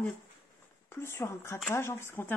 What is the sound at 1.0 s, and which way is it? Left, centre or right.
A woman's voice, left.